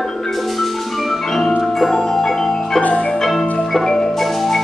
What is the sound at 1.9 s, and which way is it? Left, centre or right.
Marimba, centre.